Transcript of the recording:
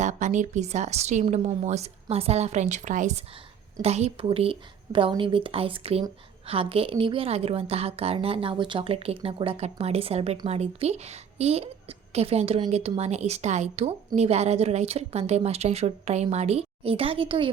Paneer pizza, steamed momos, masala French fries, dahi puri, brownie with ice cream. ಹಾಗೆ new year ಆಗಿರುವಂತಹ ಕಾರಣ ನಾವು chocolate ಕೇಕ್ನ ಕೂಡ cut ಮಾಡಿ ಸೆಲೆಬ್ರೇಟ್ ಮಾಡಿದ್ವಿ. ಈ ಕೆಫೆ ಅಂತೂ ನನಗೆ ತುಂಬಾ ಇಷ್ಟ ಆಯಿತು. ನೀವು ಯಾರಾದರೂ ರಾಯಚೂರಿಗೆ ಬಂದರೆ must and should try ಮಾಡಿ. ಇದಾಗಿತ್ತು.